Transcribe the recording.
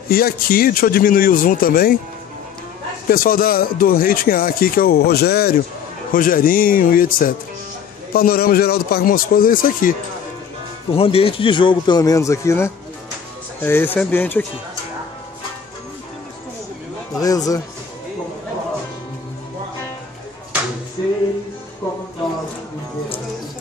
E aqui, deixa eu diminuir o zoom também, o pessoal do Rating A aqui, que é o Rogério, Rogerinho e etc. Panorama geral do Parque Moscoso é isso aqui. Um ambiente de jogo, pelo menos aqui, né? É esse ambiente aqui. Beleza?